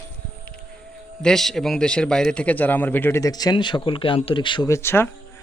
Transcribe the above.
দেশ এবং দেশের বাইরে থেকে যারা আমার ভিডিওটি দেখছেন সকলকে আন্তরিক শুভেচ্ছা।